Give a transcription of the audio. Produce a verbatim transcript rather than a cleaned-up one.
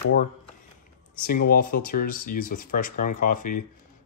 Four. Single wall filters used with fresh ground coffee.